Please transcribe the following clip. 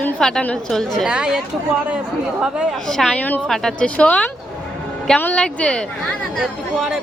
ফাটানো চলছে। হ্যাঁ, একটু পরে ভিড় হবে। সায়ন ফাটাচ্ছে। সোম, কেমন লাগছে? একটু পরে।